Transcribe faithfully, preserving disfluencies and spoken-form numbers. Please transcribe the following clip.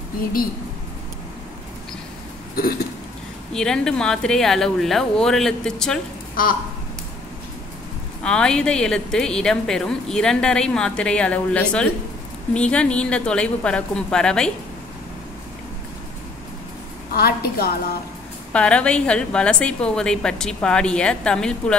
இடி. இரண்டு மாத்திரை அளவுள்ள ஓரெழுத்துச் சொல்? ஆ. ஆயுத எழுத்து இடம் பெறும் இரண்டரை மாத்திரை அளவுள்ள சொல்? மிக நீண்ட தொலைவு பறக்கும் பறவை? ஆட்டிகாலா. பறவைகள் வலசை போவதைப் பற்றி பாடிய தமிழ்ப் புலவர்?